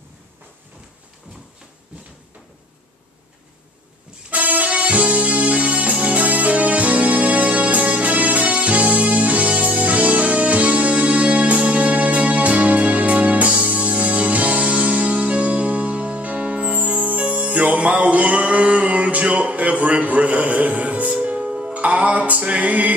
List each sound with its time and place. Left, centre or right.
4.3 s music: right
21.7 s music: right